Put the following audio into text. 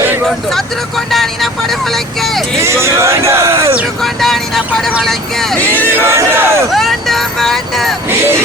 சத்துருக்கொண்டான் இனப்படுகொலைக்கு, சத்துருக்கொண்டான் இனப்படுகொலைக்கு வேண்டும் வேண்டும்.